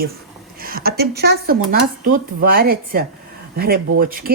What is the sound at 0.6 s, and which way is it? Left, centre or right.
Speech, right.